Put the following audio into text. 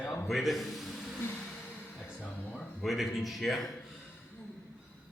Видих. Exhale more. Видихніть ще.